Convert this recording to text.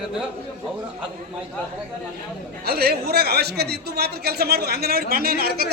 ಅವರು ಅದಕ್ಕೆ ಮಾಹಿತಿ ಹೇಳ್ತಾರೆ. ಅಲ್ರಿ, ಊರಾಗ ಅವಶ್ಯಕತೆ ಇದ್ದು ಮಾತ್ರ ಕೆಲಸ ಮಾಡ್ಬೇಕು. ಅಂಗನವಾಡಿ ಬಣ್ಣ ಏನು.